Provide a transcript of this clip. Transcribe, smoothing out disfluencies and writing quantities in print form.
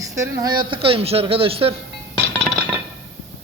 X'lerin hayatı kaymış arkadaşlar.